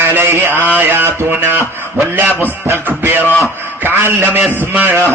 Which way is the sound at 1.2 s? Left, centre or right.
Right.